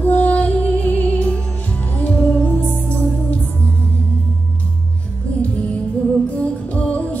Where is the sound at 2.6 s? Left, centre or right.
Right.